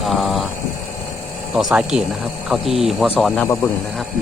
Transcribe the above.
ต่อสายเกตนะครับ เข้าที่หัวสอนนะบะบึงนะครับ